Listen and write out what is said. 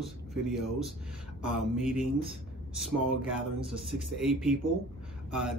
Videos, meetings, small gatherings of 6 to 8 people.